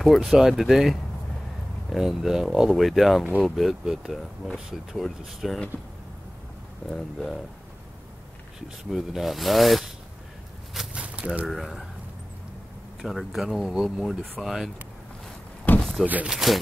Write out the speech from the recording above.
Port side today, and all the way down a little bit, but mostly towards the stern. And she's smoothing out nice. Got her gunnel a little more defined. Still getting